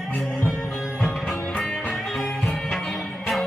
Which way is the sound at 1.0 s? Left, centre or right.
Centre.